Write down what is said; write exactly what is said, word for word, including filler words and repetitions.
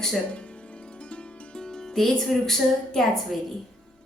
तेच वृक्ष त्याच वेली.